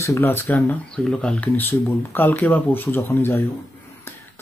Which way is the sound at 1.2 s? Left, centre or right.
Centre.